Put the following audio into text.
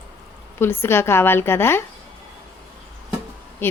పులుసుగా కావాలి కదా.